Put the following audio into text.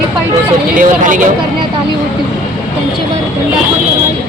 हो सर, ती लेवल खाली घेऊ. करण्यात आली होती. त्यांच्यावर दंडात्मक कारवाई.